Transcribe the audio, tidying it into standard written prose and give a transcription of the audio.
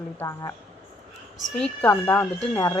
சொல்லிட்டாங்க. Sweet corn தான் வந்துட்டு நிறைய.